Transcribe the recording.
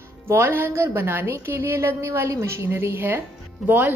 Wall hanger बनाने के लिए लगने वाली मशीनरी है वॉल।